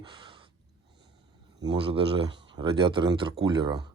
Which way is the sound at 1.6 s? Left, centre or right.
Centre.